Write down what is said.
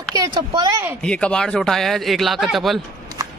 के चप्पल है। ये कबाड़ से उठाया है 1 लाख का चप्पल।